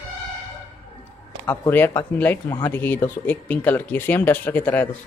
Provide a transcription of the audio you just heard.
आपको rear parking light वहाँ दिखेगी दोस्तों, एक पिंक कलर की है, सेम डस्टर की तरह है दोस्तों।